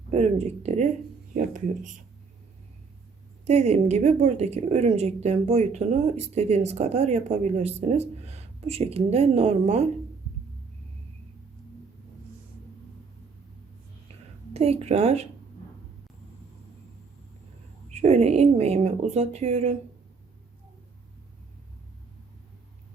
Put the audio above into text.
Örümcekleri yapıyoruz. Dediğim gibi buradaki örümceklerin boyutunu istediğiniz kadar yapabilirsiniz. Bu şekilde normal. Tekrar şöyle ilmeğimi uzatıyorum.